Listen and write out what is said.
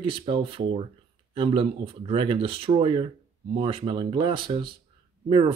Spell 4, Emblem of Dragon Destroyer, Marshmallow Glasses, Mirror.